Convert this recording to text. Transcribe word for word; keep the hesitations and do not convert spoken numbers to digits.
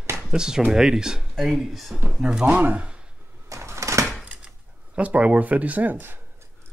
This is from the eighties. eighties. Nirvana. That's probably worth fifty cents.